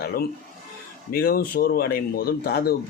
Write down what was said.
மிகவும் சோர்வு அடையும் போதும் தாது உப்பு.